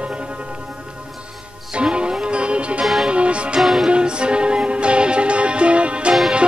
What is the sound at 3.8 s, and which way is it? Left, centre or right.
Music, right.